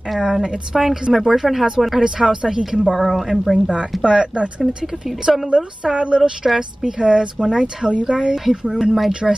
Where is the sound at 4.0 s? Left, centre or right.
Right.